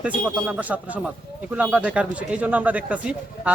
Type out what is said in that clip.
বর্তমানে আমরা ছাত্র সমাজ, এগুলো আমরা দেখার বিষয়, এই জন্য আমরা দেখতেছি।